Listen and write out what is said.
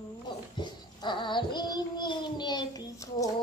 Anyị niile, biko.